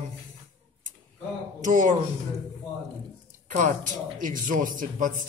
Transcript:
Torn, cut, exhausted, but